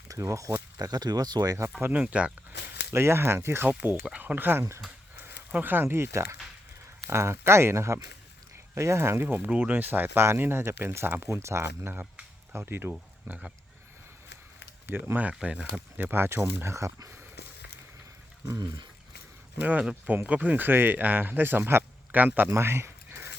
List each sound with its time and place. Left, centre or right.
0.1 s speech: right
0.8 s speech: right
1.9 s speech: centre
2.9 s speech: right
12.9 s speech: centre
14.8 s speech: right
18.5 s speech: right
19.5 s speech: right
22.4 s a sound: right